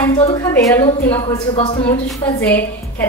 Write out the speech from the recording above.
Em todo o cabelo tem uma coisa que eu gosto muito de fazer, que é